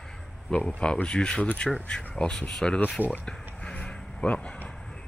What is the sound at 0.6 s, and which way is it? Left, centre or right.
Speech, centre.